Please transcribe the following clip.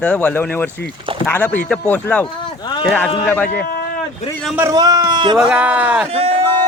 तर वलवणे वर्षी आला पण इथं पोहोचला हो. ते अजून काय पाहिजे? Bridge number 1. ते बघा.